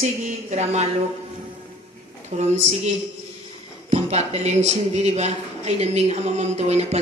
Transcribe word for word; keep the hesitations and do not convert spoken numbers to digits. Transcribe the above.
ꯁꯤꯒꯤ ꯒ꯭ꯔꯥꯃꯥꯂꯣꯛ ꯊꯧꯔꯝꯁꯤꯒꯤ ꯐꯝꯄꯥꯛꯇ ꯂꯦꯡꯁꯤꯟꯕꯤꯔꯤꯕ ꯑꯩꯅ ꯃꯤꯡ ꯑꯃꯃꯝꯇ ꯑꯣꯏꯅ।